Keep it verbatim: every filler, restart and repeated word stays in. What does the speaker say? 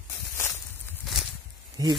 Here.